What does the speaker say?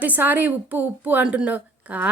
ప్రతిసారి ఉప్పు ఉప్పు అంటున్నావు.